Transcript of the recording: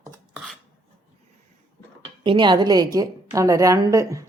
ഇനി അതിലേക്ക് 2